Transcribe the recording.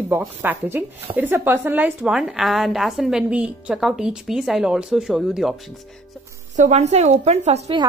Box packaging. It is a personalized one, and as and when we check out each piece, I'll also show you the options. So once I open, first we have